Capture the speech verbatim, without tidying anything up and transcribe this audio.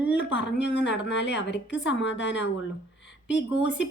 പറഞ്ഞങ്ങ് നടന്നാലേ അവർക്ക് സമാധാനമാവുള്ളൂ. അപ്പം ഈ ഗോസിപ്പ്.